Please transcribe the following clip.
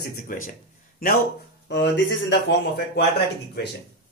Equation. Now this is in the form of a quadratic equation.